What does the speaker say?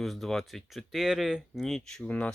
Плюс 24, ніч у нас.